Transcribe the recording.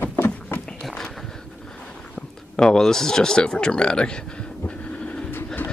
Oh, well, this is just over dramatic.